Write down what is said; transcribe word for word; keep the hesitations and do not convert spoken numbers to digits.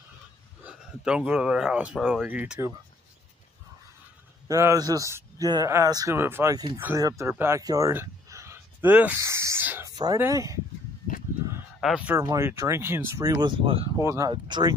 Don't go to their house, by the way, YouTube. Yeah, I was just gonna ask them if I can clean up their backyard this Friday? After my drinking spree with my, well, not drinking.